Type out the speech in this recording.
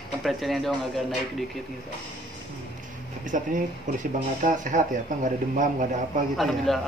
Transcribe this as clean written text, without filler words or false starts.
Temperaturnya doang agak naik dikit gitu. Tapi saat ini kondisi Bang Atta sehat ya, Pak? Nggak ada demam, nggak ada apa gitu ya? Alhamdulillah.